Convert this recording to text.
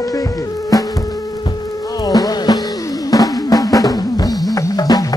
Biggie. All right.